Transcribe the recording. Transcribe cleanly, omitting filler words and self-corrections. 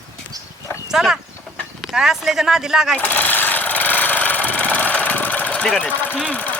चला, काय असल्याच्या नादी लागायचं. निघाले. हम्म.